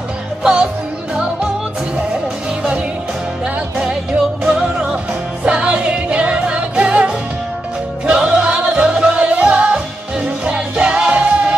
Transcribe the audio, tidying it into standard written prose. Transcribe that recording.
もうすぐの持ちで今になったようのさりげなくこのままどこへも向かい。